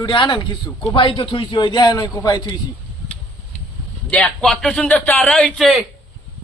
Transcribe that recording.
আনেন কিছু, কোপাই তো থুইছি, ওই দেখেন ওই কোপাই থুইছি। দেখ কত সুন্দর চারা হইছে।